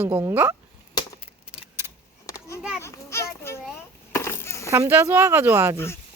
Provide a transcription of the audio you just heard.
건가? 감자 누가 좋아해? 감자 소아가 좋아하지.